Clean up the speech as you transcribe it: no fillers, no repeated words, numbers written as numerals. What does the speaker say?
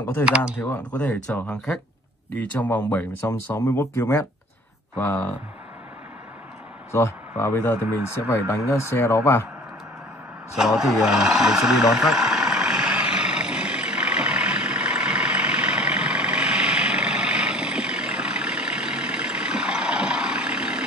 Có thời gian thì các bạn có thể chở hàng khách đi trong vòng 761 km. Và rồi, và bây giờ thì mình sẽ phải đánh xe đó vào. Sau đó thì mình sẽ đi đón khách.